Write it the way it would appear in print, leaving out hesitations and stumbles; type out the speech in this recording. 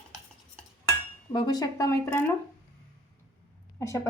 बघू शकता मित्रांनो, अशा.